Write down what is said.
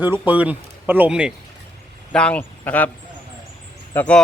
คือลูกปืนพัดลมนี่ ดังนะครับ แล้วก็